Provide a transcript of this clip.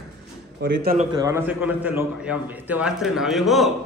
Ahorita lo que van a hacer con este loco, ya te va a estrenar, viejo.